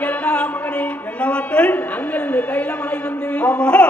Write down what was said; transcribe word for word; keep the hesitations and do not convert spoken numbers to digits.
மகனே, என்ன வார்த்தை? அங்கிருந்து கைலமலை வந்து ஆமா.